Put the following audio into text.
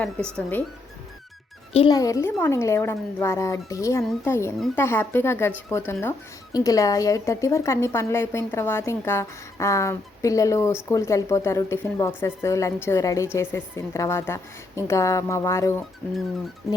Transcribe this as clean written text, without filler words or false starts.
అనిపిస్తుంది. ఇలా early morning లేవడం ద్వారా డే అంతా ఎంత హ్యాపీగా గడిచిపోతుందో. ఇంక ఇలా 8:30 వరకు అన్ని పనులు అయిపోయిన తర్వాత ఇంకా పిల్లలు స్కూల్కి వెళ్ళిపోతారు. Tiffin boxes, lunch ready చేసేసిన తర్వాత ఇంకా మా వారు.